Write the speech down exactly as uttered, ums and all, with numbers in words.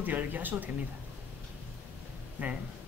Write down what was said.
열기 하셔도 됩니다. 네.